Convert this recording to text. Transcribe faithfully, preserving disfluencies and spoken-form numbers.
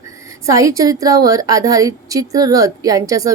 साई चरित्रावर आधारित चित्ररथ यांच्यासह.